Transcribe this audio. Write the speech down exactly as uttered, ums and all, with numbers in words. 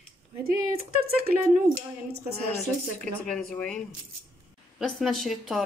هادي تقدر تاكلها nougat، يعني تقدر تهرسها وتاكلها. كتبان زوين. بلاصة ما نشري الطور.